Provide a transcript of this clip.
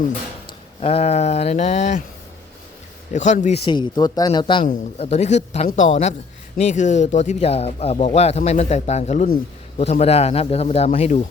อะไรนะ เอคอน V4 ตัวตั้งแนวตั้งตัวนี้คือถังต่อนะครับ นี่คือตัวที่พี่จะบอกว่าทำไมมันแตกต่างกับรุ่นตัวธรรมดานะครับ เดี๋ยวธรรมดามาให้ดู